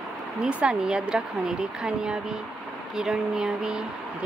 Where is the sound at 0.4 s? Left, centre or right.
Centre.